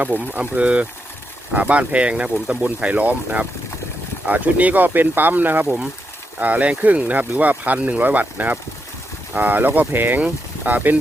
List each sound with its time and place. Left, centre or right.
0.0 s speech: right